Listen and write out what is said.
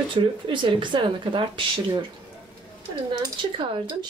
Götürüp üzeri kızarana kadar pişiriyorum. Fırından çıkardım.